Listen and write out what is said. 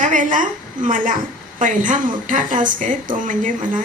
त्यावेळेला मला पहिला मोठा टास्क आहे तो म्हणजे मला.